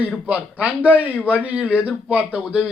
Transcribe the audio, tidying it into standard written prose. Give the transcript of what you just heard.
இருப்பார். தந்தை வழியில் எதிர்பார்த்த உதவி.